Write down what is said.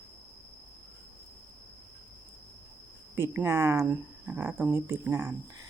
ปิดงานนะคะ ตรงนี้ปิดงาน